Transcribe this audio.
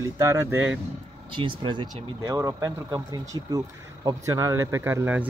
Militară de 15.000 de euro, pentru că în principiu opționalele pe care le-am zis.